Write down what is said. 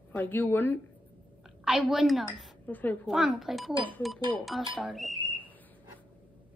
Like, you wouldn't? I wouldn't have. Let's play pool. Fine, we'll play pool. Let's play pool. I'll start it.